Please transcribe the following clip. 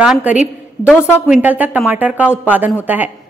करीब 200 क्विंटल तक टमाटर का उत्पादन होता है।